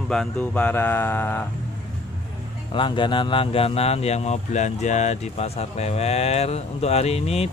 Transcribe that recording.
Membantu para langganan-langganan yang mau belanja di Pasar Klewer. Untuk hari ini